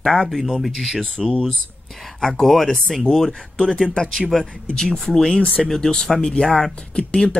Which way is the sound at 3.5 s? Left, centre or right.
Centre.